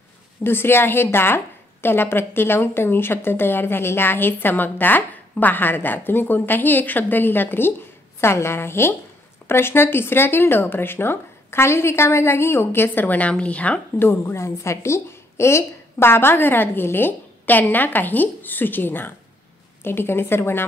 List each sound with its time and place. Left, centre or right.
0.4 s a woman's voice: left
13.9 s a woman's voice: left